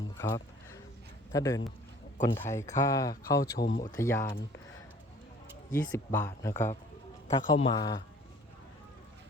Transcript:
ครับ ถ้าเดินคนไทยค่าเข้าชมอุทยาน 20 บาทนะครับ ถ้าเข้ามา